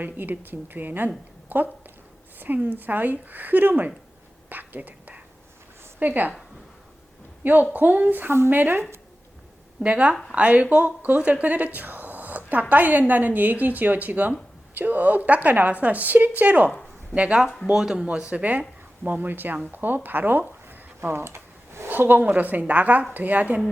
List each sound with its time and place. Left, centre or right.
0.0 s a woman's voice: right
4.4 s whispering: right
6.0 s speech: right
7.4 s a woman's voice: right
9.8 s a woman's voice: right
20.7 s a sound: right
21.8 s speech: right